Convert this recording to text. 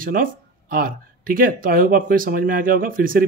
Of R, ठीक है। तो I hope आपको ये समझ में आ गया होगा। फिर से।